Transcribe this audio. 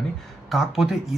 కాకపోతే.